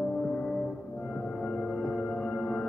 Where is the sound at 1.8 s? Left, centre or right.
Centre.